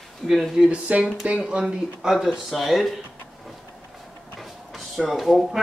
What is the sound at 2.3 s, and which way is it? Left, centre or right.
Speech, centre.